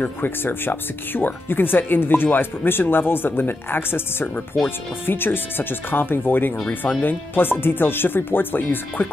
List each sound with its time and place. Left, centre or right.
0.0 s speech: left